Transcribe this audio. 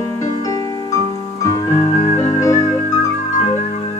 (no speech)